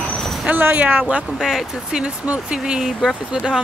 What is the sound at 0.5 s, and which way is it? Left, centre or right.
Speech, right.